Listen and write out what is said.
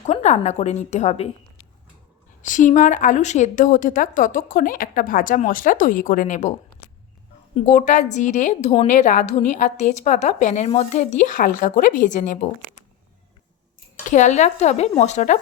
রান্না করে নিতে হবে। শিম আর আলু সেদ্ধ হতে থাক, ততক্ষণে একটা ভাজা মশলা তৈরি করে নেব। গোটা জিরে, ধনে, রাঁধুনি আর তেজপাতা প্যানের মধ্যে দিয়ে হালকা করে ভেজে নেব। খেয়াল রাখতে হবে মশলাটা।